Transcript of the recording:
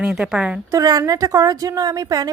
নিতে পারেন। তো রান্নাটা করার জন্য আমি প্যানে